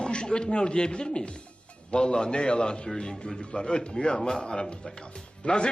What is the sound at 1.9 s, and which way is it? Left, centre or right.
A man's voice, left.